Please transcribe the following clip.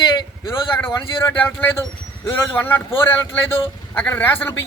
ఈరోజు అక్కడ 108 వెళ్ళట్లేదు, ఈరోజు 104 వెళ్ళట్లేదు. అక్కడ రేషన్ బియ్యం.